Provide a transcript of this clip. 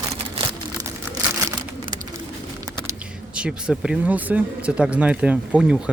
Чіпси Прінглси. Це так, знаєте, понюхати.